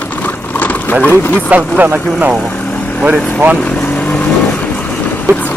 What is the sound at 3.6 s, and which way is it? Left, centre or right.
Vehicle, left.